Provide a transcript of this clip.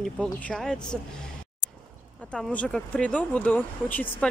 Не получается. А там уже как приду, буду учить.